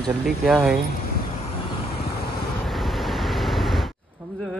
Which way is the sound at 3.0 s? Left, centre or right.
Centre.